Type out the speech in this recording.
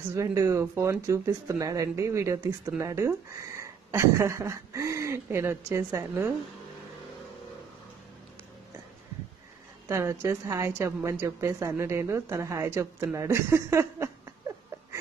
Husband phone చూపిస్తున్నాడండి, video తీస్తున్నాడు. నేను వచ్చేసాను. తను వచ్చేసి హాయ్ చెప్పమని చెప్పేశాను నేను, తను హాయ్ చెప్తున్నాడు.